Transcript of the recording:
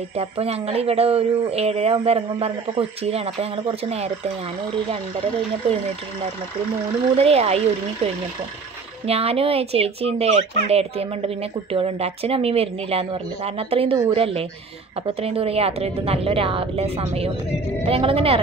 അപ്പോൾ ഞങ്ങളിവിടെ ഒരു 7:30 ആകുമ്പോൾ ഇറങ്ങും പറഞ്ഞപ്പോൾ കൊച്ചിയിലാണ്. അപ്പോൾ ഞങ്ങൾ കുറച്ച് നേരത്തെ, ഞാനൊരു 2:30 കഴിഞ്ഞപ്പോൾ എഴുന്നേറ്റിട്ടുണ്ടായിരുന്നു. അപ്പോൾ ഒരു 3, 3:30 ആയി ഒരുങ്ങി കഴിഞ്ഞപ്പോൾ. ഞാനും ചേച്ചിയുണ്ട്, ഏട്ടനുണ്ട്, ഏട്ടത്തിയമ്മയുണ്ട്, പിന്നെ കുട്ടികളുണ്ട്. അച്ഛനും അമ്മയും വരുന്നില്ല എന്ന് പറഞ്ഞു. കാരണം അത്രയും ദൂരമല്ലേ. അപ്പോൾ അത്രയും ദൂരം യാത്ര ചെയ്ത് നല്ല രാവിലെ സമയവും. അപ്പോൾ ഞങ്ങളിങ്ങനെ.